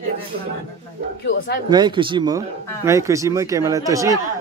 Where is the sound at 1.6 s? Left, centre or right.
Centre.